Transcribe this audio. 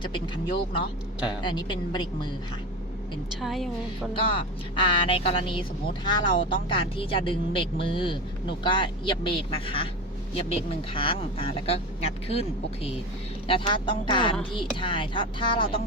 จะเป็นคันโยกเนาะ ใช่ครับ แต่อันนี้เป็นเบรกมือค่ะ เป็น ใช้ยังไงก่อน ก็ในกรณีสมมุติถ้าเราต้องการที่จะดึงเบรกมือ หนูก็เหยียบเบรกนะคะ เหยียบเบรกหนึ่งครั้งแล้วก็งัดขึ้นโอเค แล้วถ้าต้องการที่ใช่ถ้าเราต้อง